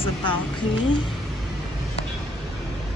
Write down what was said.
The balcony.